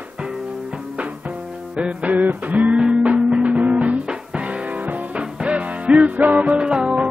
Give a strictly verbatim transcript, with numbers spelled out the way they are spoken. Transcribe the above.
And if you, if you come along.